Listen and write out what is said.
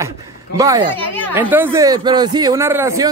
Vaya, entonces, pero sí, una relación.